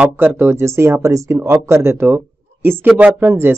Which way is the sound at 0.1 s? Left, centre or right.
Right.